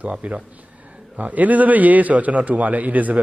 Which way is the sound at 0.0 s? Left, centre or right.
Right.